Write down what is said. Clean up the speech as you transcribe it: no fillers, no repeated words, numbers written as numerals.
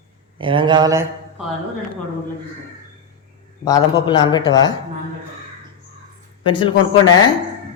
ఏమేం కావాలి? పాలు, 2 కోడిగుడ్లు తీసుకో. బాదం పప్పులు నానబెట్టవా? నానబెట్టాలి. పెన్సిల్ కొనుక్కోండి.